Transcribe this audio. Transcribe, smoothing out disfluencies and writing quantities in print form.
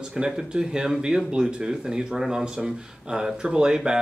It's connected to him via Bluetooth, and he's running on some AAA batteries.